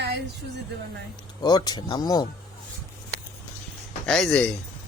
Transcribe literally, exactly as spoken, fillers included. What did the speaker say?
সুজিতে বানায়। ওঠ আম্মু, এই যে।